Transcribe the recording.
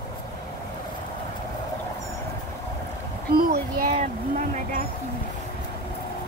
Muy bien, Mamá Daki.